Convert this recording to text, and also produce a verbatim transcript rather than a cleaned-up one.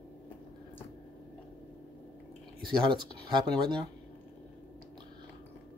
You see how that's happening right now?